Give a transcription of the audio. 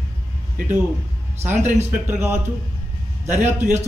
ఇటు sanitary inspector కావచ్చు, దర్యాప్తు చేస్తూ.